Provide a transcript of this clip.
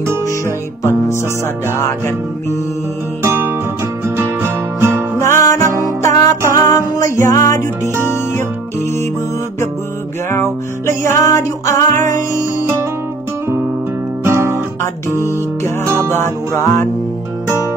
Siya'y pansasadagan mi. Nanang tatang layad yu di ibegabegaw, layad yu ay adi kabaluran.